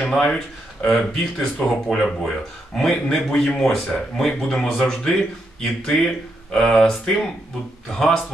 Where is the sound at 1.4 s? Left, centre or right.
Centre.